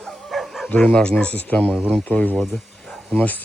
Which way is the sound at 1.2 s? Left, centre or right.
Left.